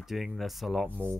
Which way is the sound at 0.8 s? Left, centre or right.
Right.